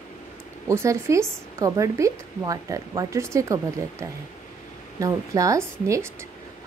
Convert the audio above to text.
वो surface covered with water, water से cover रहता है। Now class next.